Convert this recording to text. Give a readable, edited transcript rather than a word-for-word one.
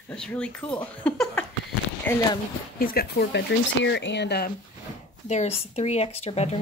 It was really cool. And he's got 4 bedrooms here, and there's 3 extra bedrooms.